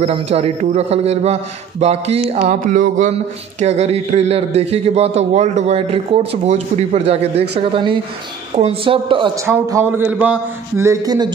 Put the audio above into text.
ब्रह्मचारी 2 रखल गइल बा। बाकी आप लोगन के अगर ई ट्रेलर देखे के बाद तो world wide records Bhojpuri पर जाके देख सकतानी। कॉन्सेप्ट अच्छा उठावल गइल बा, लेकिन।